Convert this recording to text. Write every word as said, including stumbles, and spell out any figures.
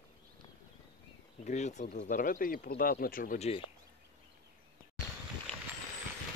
Грижат се за дървета и ги продават на чорбаджии.